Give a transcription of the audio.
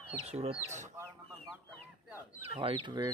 खूबसूरत height weight.